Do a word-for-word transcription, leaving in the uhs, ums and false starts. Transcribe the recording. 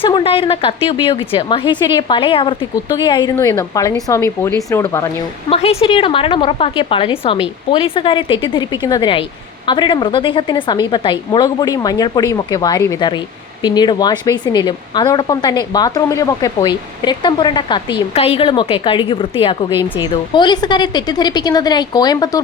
വശമുണ്ടായിരുന്ന കത്തി ഉപയോഗിച്ച് മഹേശ്വരിയെ പലയാവർത്തി കുത്തുകയായിരുന്നു എന്നും പളനിസ്വാമി പോലീസിനോട് പറഞ്ഞു. മഹേശ്വരിയുടെ മരണം ഉറപ്പാക്കിയ പളനിസ്വാമി പോലീസുകാരെ തെറ്റിദ്ധരിപ്പിക്കുന്നതിനായി അവരുടെ മൃതദേഹത്തിന് സമീപത്തായി മുളകുപൊടിയും മഞ്ഞൾപ്പൊടിയുമൊക്കെ വാരി വിതറി. പിന്നീട് വാഷ് ബേസിനിലും അതോടൊപ്പം തന്നെ ബാത്റൂമിലുമൊക്കെ പോയി രക്തം പുരണ്ട കത്തിയും കൈകളുമൊക്കെ കഴുകി വൃത്തിയാക്കുകയും ചെയ്തു. പോലീസുകാരെ തെറ്റിദ്ധരിപ്പിക്കുന്നതിനായി കോയമ്പത്തൂർ.